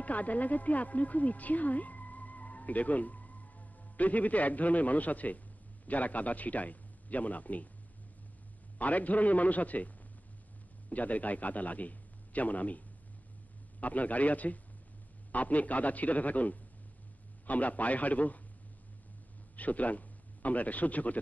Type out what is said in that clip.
কাদা লাগাতে আপনার খুব ইচ্ছে হয়? দেখুন, পৃথিবীতে এক ধরনের মানুষ আছে যারা কাদা ছিটায়, যেমন আপনি। আর এক ধরনের মানুষ আছে যাদের গায়ে কাদা লাগে, যেমন আমি। আপনার গাড়ি আছে, আপনি কাদা ছিটাতে থাকুন, আমরা পায়ে হাঁটব। সুতরাং আমরা এটা সহ্য করতে।